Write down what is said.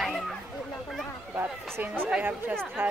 But since I have just had